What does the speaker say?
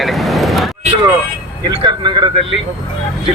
ಇವತ್ತು ಇಳಕಲ್ ನಗರದಲ್ಲಿ.